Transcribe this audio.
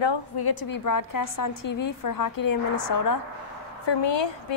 We get to be broadcast on TV for Hockey Day in Minnesota. For me,